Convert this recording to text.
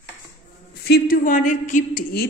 51-এর kept it.